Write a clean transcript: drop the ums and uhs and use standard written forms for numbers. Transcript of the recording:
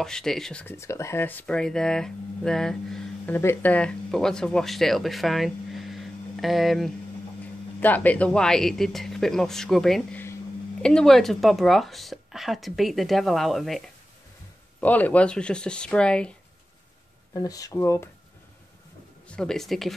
Washed it, it's just because it's got the hairspray there, there, and a bit there. But once I've washed it, it'll be fine. That bit, the white, it did take a bit more scrubbing. In the words of Bob Ross, I had to beat the devil out of it. But all it was was just a spray and a scrub. It's a little bit sticky.